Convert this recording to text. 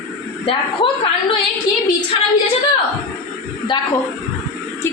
দেখো কাণ্ড, এ কি বিছানা ভিজেছে তো দেখো। কি।